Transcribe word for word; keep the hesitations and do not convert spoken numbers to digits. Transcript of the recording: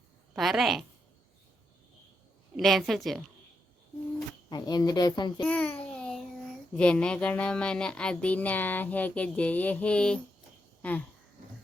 പറേ, dance കളിച്ചോ? ആ, എന്ത് ഡാൻസ് കളിച്ചോ? ജനഗണമന അധിനായക ജയ ഹേ. ആ.